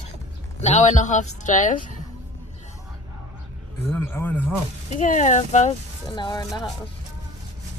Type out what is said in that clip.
An hour and a half drive. Is it an hour and a half? Yeah, about an hour and a half.